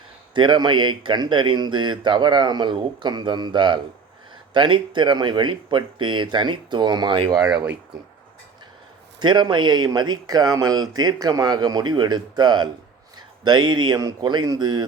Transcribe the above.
திறமையை கண்டறிந்து தவறாமல் ஊக்கம் தந்தால் தனித்திறமை வெளிப்பட்டு தனித்துவமாய் வாழ வைக்கும். திறமையை மதிக்காமல் தீர்க்கமாக முடிவெடுத்தால் தைரியம் குலைந்து.